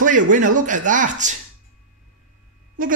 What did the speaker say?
Clear winner, look at that. Look at